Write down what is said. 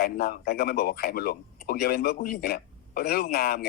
เน่าท่านก็ไม่บอกว่าใครมาลงคงจะเป็นพวกผู้หญิงนะเพราะท่านรูปงามไง